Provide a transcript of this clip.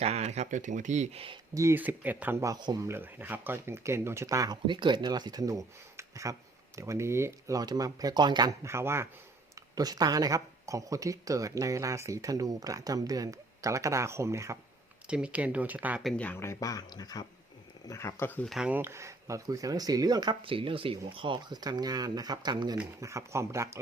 กานะครับจนถึงวันที่ 21 ธันวาคมเลยนะครับ ก็จะเป็นเกณฑ์ดวงชะตาของคนที่เกิดในราศีธนูนะครับ เดี๋ยววันนี้เราจะมาพยากรณ์กันนะครับว่า ดวงชะตานะครับของคนที่เกิดในราศีธนูประจำเดือนกรกฎาคมนะครับ จะมีเกณฑ์ดวงชะตาเป็นอย่างไรบ้างนะครับ ก็คือทั้งเราคุยกันทั้ง4เรื่องครับ4เรื่อง4หัวข้อคือการงานนะครับ การเงินนะครับ ความรัก